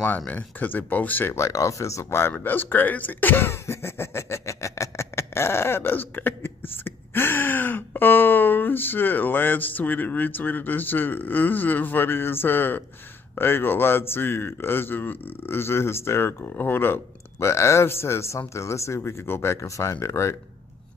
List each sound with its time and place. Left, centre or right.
0.3 s speech: centre
1.3 s speech: left